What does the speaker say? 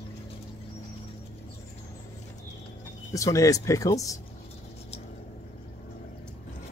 This one here is Pickles.